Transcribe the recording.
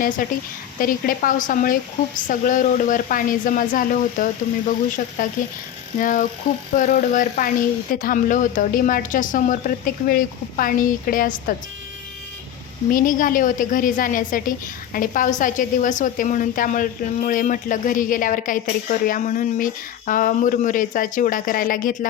जाण्यासाठी. तर इकडे पावसामुळे खूप सगळं रोडवर पाणी जमा झालं होतं. तुम्ही बघू शकता की खूप रोडवर पाणी इथे थांबलं होतं. डीमार्टच्या समोर प्रत्येक वेळी खूप पाणी इकडे असतंच. मी निघाले होते घरी जाण्यासाठी आणि पावसाचे दिवस होते म्हणून त्यामुळे म्हटलं घरी गेल्यावर काहीतरी करूया, म्हणून मी मुरमुरेचा चिवडा करायला घेतला.